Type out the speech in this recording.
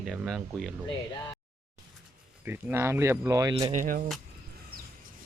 เดี๋ยวมานั่งคุยกับลุง ติดน้ำเรียบร้อยแล้ว